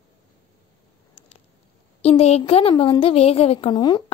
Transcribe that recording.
இந்த எக்கை நம்ம வந்து வேக வைக்கணும்.